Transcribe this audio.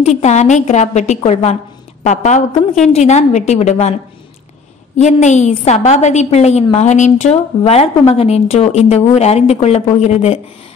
Henry தானே graph வெட்டி கொள்வான். பாப்பாவுக்கும் ஹென்றி தான் வெட்டி விடுவான். என்னை சபாபதி பிள்ளையின் மகன் என்றோ வளர்ப்பு மகன் என்றோ இந்த ஊர் அறிந்து கொள்ளப் போகிறது.